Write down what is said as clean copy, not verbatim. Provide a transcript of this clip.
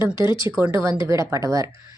திருச்சி கொண்டு வந்து விடப்பட்டவர்.